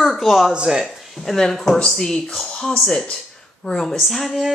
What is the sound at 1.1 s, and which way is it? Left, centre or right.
Speech, centre.